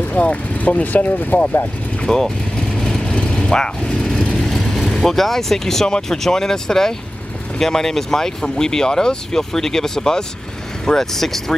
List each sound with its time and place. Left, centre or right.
0.1 s speech: left
2.0 s speech: centre
2.7 s vehicle: centre
4.8 s speech: centre